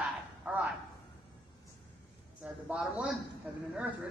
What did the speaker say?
All right. Let's add the bottom one, heaven and earth. Ready?